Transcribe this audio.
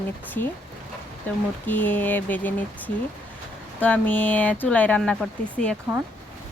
নিচ্ছি। তো মুরগি ভেজে নিচ্ছি। তো আমি চুলায় রান্না করতেছি এখন।